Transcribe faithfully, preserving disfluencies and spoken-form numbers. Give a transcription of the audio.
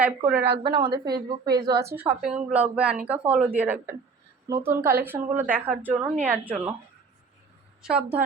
করে রাখবেন। আমাদের ফেসবুক পেজও আছে, shopping blog by Anika, follow দিয়ে রাখবেন নতুন কালেকশনগুলো দেখার জন্য, নেওয়ার জন্য। সব ধরনের।